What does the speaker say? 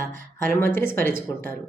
హనుమంతుని స్మరించుకుంటారు.